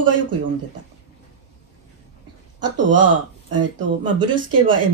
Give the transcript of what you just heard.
がよく読んでた。あとは、まあ、ブルース系は